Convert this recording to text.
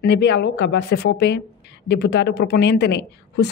ne'ebé aloka ba SEFOPE. Deputadu proponente ne'e husu